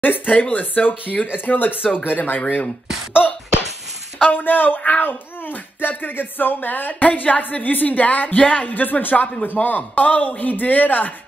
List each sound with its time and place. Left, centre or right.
0.0 s speech: left
3.1 s a sound: left
4.3 s speech: left